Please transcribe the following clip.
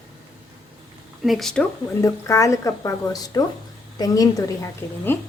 Next ಒಂದು 1/4 cup ಆಗುವಷ್ಟು ತೆಂಗಿನ ತುರಿ ಹಾಕಿದ್ದೀನಿ.